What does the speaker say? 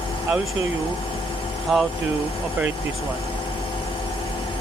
I will show you how to operate this one.